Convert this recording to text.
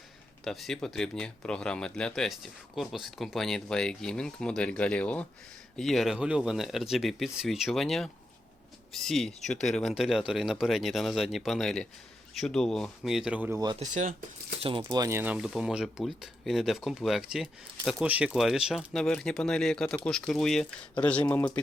Та всі потрібні програми для тестів. Корпус від компанії 2E Gaming, модель Galeo. Є регульоване RGB підсвічування. Всі чотири вентилятори на передній та на задній панелі чудово вміють регулюватися. В цьому плані нам допоможе пульт, він йде в комплекті. Також є клавіша на верхній панелі, яка також керує режимами.